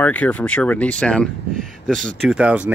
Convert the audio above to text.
Mark here from Sherwood Nissan. This is 2000.